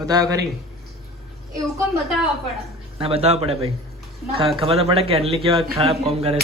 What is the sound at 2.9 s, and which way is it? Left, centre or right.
A man's voice, centre.